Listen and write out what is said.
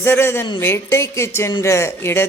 தசரதன் வேட்டைக்கு சென்ற.